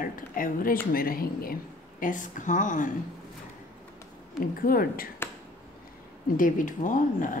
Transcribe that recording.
Average में रहेंगे। S Khan good. David Warner.